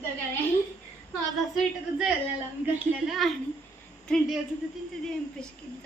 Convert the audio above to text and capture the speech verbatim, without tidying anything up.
तर काय, माझा स्वेटर जळलेला मी घातलेला आणि थंडी होत होती त्यांच्या जयंपेश केली.